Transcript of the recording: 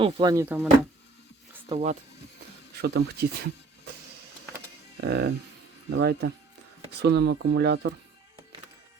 Ну, в плані там у мене 100 Вт. Що там хотіти. Давайте всунемо акумулятор.